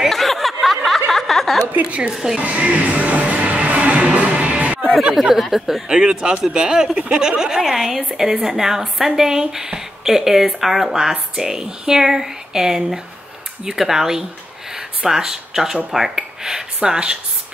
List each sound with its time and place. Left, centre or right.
0.0 s a sound: centre
1.1 s chuckle: centre
1.9 s speech: right
2.3 s music: right
5.4 s speech: centre
5.9 s speech: centre